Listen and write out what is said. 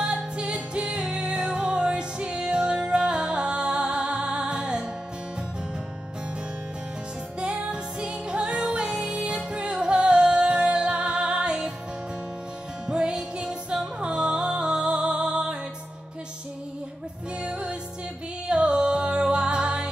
To do or she'll run. She's dancing her way through her life, breaking some hearts, 'cause she refused to be your wife.